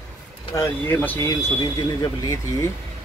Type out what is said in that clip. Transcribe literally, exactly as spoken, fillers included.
ये मशीन सुधीर जी ने जब ली थी।